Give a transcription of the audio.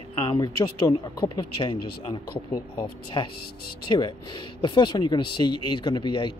And we've just done a couple of changes and a couple of tests to it. The first one you're going to see is going to be a